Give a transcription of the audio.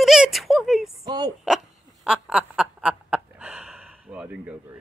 That twice. Oh! Well, I didn't go very